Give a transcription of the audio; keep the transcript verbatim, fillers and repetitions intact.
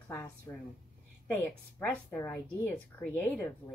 Classroom. They express their ideas creatively.